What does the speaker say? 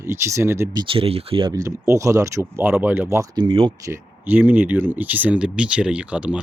2 senede bir kere yıkayabildim. O kadar çok arabayla vaktim yok ki. Yemin ediyorum 2 senede bir kere yıkadım.